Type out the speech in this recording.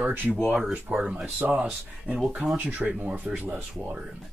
Starchy water is part of my sauce and will concentrate more if there's less water in it.